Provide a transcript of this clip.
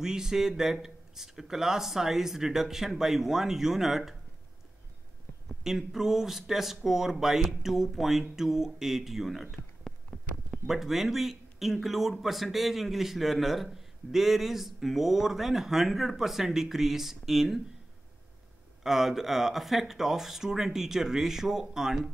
We say that class size reduction by 1 unit improves test score by 2.28 unit. But when we include percentage English learner, there is more than 100% decrease in the effect of student-teacher ratio on